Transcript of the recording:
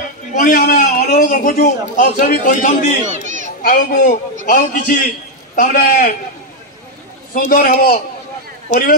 ପୁଣି ଆମେ ଅନୁରୋଧ ରଖୁଛୁ, ଆଉ ସେ ବି କହିଛନ୍ତି ଆଗକୁ ଆଉ କିଛି ତାମାନେ ସୁନ୍ଦର ହେବ ପରିବେଶ।